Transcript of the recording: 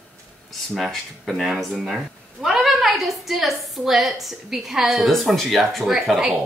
Smashed bananas in there. One of them I just did a slit because... So this one she actually cut a hole.